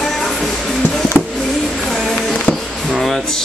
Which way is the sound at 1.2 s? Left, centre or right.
Right.